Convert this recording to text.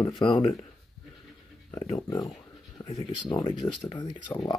That found it, I don't know. I think it's non-existent. I think it's a lie.